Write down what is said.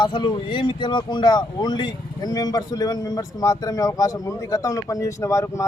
అసలు ఏమి తెలియకుండా ఓన్లీ 10 మెంబర్స్ 11 మెంబర్స్కి మాత్రమే అవకాశం ఉంది. గతంలో పనిచేసిన వారికి.